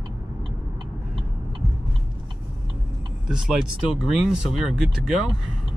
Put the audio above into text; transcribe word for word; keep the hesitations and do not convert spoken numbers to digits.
This light's still green, so we are good to go.